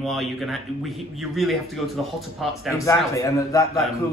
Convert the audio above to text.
Noir, you really have to go to the hotter parts down south. And that